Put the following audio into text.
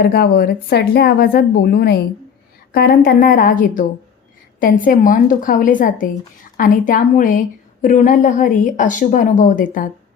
वर्गावर चढल्या आवाजात बोलू नये, कारण त्यांना राग येतो, त्यांचे मन दुखावले जाते आणि त्यामुळे ऋणलहरी अशुभ अनुभव देतात.